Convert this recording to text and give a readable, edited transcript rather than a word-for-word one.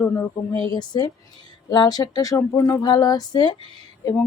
অন্যরকম হয়ে গেছে। লাল শাকটা সম্পূর্ণ ভালো আছে এবং।